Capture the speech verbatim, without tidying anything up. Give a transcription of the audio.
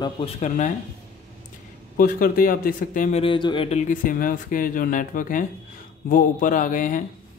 Push करना है। Push करते ही आप देख सकते हैं मेरे जो एयरटेल की सिम है उसके जो नेटवर्क हैं वो ऊपर आ गए हैं।